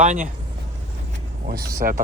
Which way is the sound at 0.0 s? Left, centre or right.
Right.